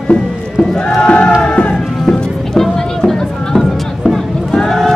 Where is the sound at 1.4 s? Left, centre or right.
Left.